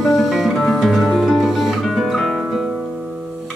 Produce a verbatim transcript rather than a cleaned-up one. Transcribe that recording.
(no speech)